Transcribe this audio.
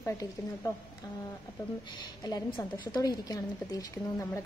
ആയിട്ടിരിക്കുന്നു കേട്ടോ. അപ്പം എല്ലാവരും സന്തോഷത്തോടെ ഇരിക്കുകയാണെന്ന് പ്രതീക്ഷിക്കുന്നു. നമ്മുടെ